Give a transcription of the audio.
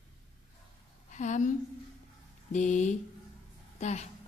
Ham di ta.